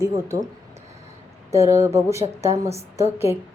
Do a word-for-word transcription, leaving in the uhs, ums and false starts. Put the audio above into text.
होतो. तर बघू शकता, मस्त केक.